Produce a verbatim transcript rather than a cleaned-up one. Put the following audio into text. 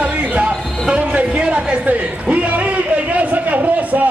Linda, donde quiera que esté. Y ahí en esa carroza.